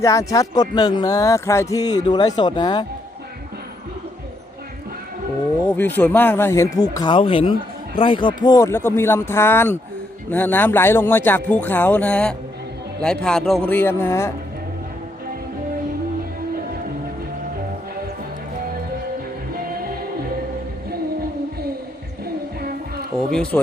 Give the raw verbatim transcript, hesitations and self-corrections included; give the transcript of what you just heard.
ญาณชัดกดหนึ่งนะ ใครที่ดูไลฟ์สดนะ โอ้วิวสวยมากนะ เห็นภูเขาเห็นไร่ข้าวโพดแล้วก็มีลำธารนะฮะน้ำไหลลงมาจากภูเขานะฮะ ไหลผ่านโรงเรียนนะฮะ โอ้วิวสวย